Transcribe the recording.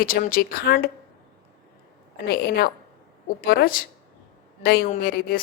ચમચી ખાંડ અને એના ઉપર જ દહીં ઉમેરી દઈશું.